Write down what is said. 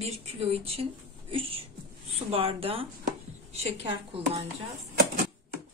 1 kilo için 3 su bardağı şeker kullanacağız.